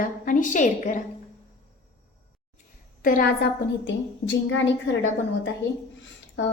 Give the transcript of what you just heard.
आणि शेअर करा. तर आज आपण इथे झिंगा आणि खरडा बनवत आहे.